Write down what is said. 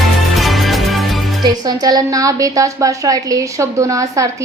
Stage સંચાલનના બેતાજ બાદશાહ એટલે શબ્દોના સારથી.